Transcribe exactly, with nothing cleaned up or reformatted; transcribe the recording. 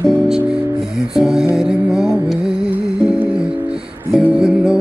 If I had it my way, you would know.